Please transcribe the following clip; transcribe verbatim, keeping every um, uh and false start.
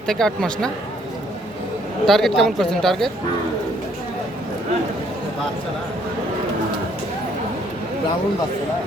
থেকে আট মাস না? টার্গেট কেমন করছেন টার্গেট? বাচ্চা না, ব্রাহ্মণ বাচ্চা না।